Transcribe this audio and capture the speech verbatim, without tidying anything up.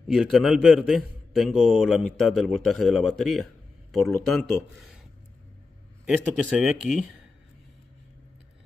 Y el canal verde tengo la mitad del voltaje de la batería. Por lo tanto, esto que se ve aquí.